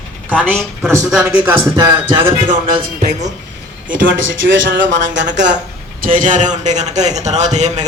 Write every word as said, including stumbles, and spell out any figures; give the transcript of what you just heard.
కానీ ప్రస్తుతానికి కాస్త జా- జాగ్రత్తగా ఉండాల్సిన టైము. ఇటువంటి సిచ్యువేషన్లో మనం గనక చేజారే ఉంటే కనుక ఇక తర్వాత ఏం మిగ.